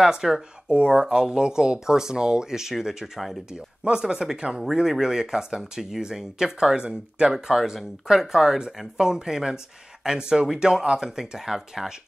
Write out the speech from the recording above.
Disaster or a local personal issue that you're trying to deal. Most of us have become really, really accustomed to using gift cards and debit cards and credit cards and phone payments, and so we don't often think to have cash.